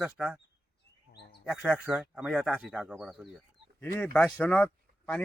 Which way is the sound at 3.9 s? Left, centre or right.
Centre.